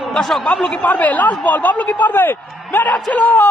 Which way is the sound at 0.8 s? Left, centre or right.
Left.